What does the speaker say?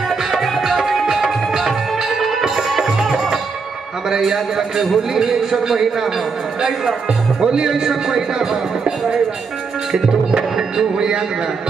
हमरा याद बा कि होली ही ऐसा महीना हो, होली ऐसा महीना हो कि तू याद बा।